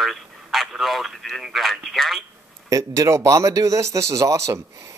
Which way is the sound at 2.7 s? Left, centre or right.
Right.